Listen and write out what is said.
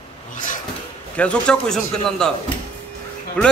계속 잡고 있으면 끝난다.